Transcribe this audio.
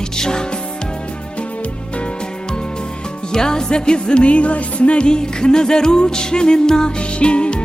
Час. Я запізнилась навік на заручини наші.